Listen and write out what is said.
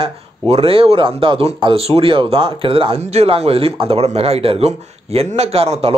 ஒரே ஒரு அந்தாதுன், அது சூர்யாவு தான். கிட்டத்தட்ட 5 லாங்குவேஜ்லையும் அந்த படம் மெகா ஹிட்டாக இருக்கும். என்ன காரணத்தாலோ.